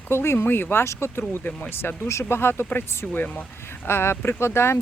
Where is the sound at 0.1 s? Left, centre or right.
Left.